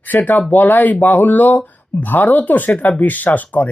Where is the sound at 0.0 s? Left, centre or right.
Left.